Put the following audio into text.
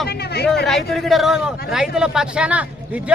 ఈరోజు రైతులు కూడా రైతుల పక్షాన విద్య.